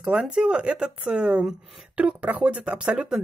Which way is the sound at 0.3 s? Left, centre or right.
Right.